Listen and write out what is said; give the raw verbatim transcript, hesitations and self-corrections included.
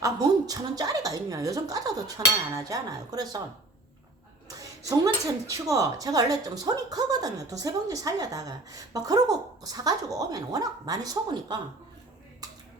아, 뭔 천 원짜리가 있냐. 요즘 까자도 천 원 안 하잖아요. 그래서 속는 셈 치고 제가 원래 좀 손이 크거든요. 두세 봉지 살려다가 막 그러고 사가지고 오면 워낙 많이 속으니까.